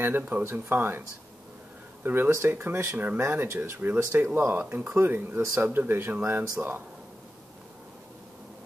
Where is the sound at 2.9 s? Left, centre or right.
Centre.